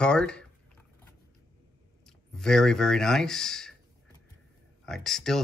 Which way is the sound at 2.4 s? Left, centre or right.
Centre.